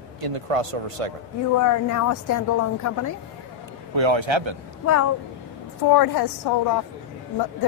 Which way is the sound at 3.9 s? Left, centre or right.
Right.